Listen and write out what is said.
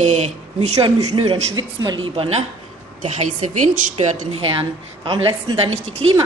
Nee, mich ja nicht, nö, dann schwitzen wir lieber, ne? Der heiße Wind stört den Herrn. Warum lässt denn dann nicht die Klima